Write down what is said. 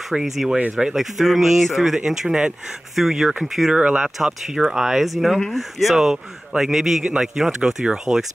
Crazy ways, right? Like through me, through the internet, through your computer or laptop to your eyes, you know? Yeah. So like maybe like you don't have to go through your whole experience.